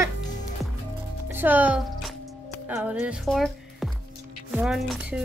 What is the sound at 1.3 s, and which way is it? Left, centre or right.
Speech, centre.